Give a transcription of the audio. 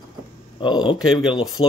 Oh, okay, we got a little float.